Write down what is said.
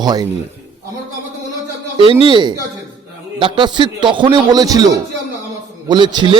হয়নি। এ নিয়ে doctor seat তখনই বলেছিলেন।